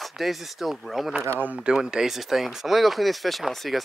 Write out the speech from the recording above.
Daisy's still roaming around doing Daisy things. I'm going to go clean these fish and I'll see you guys.